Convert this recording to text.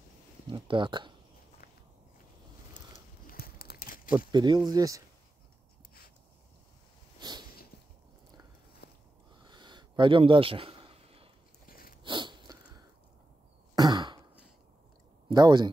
Вот так. Подпилил здесь. Пойдем дальше. Да, Озень?